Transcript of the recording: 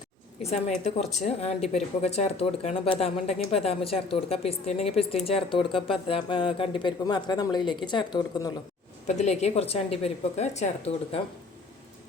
ഈ സമയത്ത് കുറച്ച് അണ്ടിപ്പരിപ്പൊക്കെ ചേർത്ത് കൊടുക്കുകയാണ്. ബദാം ഉണ്ടെങ്കിൽ ബദാം ചേർത്ത് കൊടുക്കുക, പിസ്ത ഉണ്ടെങ്കിൽ പിസ്തയും ചേർത്ത് കൊടുക്കുക. ബദാം അണ്ടിപ്പരിപ്പ് മാത്രമേ നമ്മളിതിലേക്ക് ചേർത്ത് കൊടുക്കുന്നുള്ളൂ. അപ്പോൾ ഇതിലേക്ക് കുറച്ച് അണ്ടിപ്പരിപ്പൊക്കെ ചേർത്ത് കൊടുക്കാം.